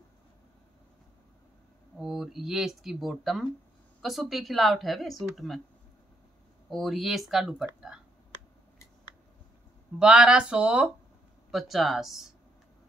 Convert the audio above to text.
और ये इसकी बॉटम, कसूती खिलावट है वे सूट में। और ये इसका दुपट्टा, 1250।